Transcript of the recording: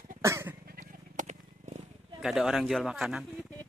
Gak ada orang jual makanan.